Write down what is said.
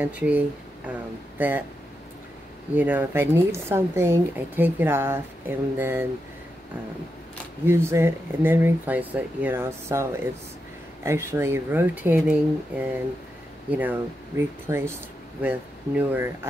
Pantry that, you know, if I need something, I take it off and then use it and then replace it, you know, so it's actually rotating and, you know, replaced with newer.